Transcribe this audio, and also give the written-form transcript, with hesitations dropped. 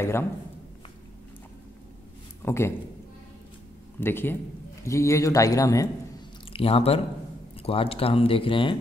Diagram. Okay, देखिए ये जो डायग्राम है यहाँ पर क्वार्ट्ज का हम देख रहे हैं।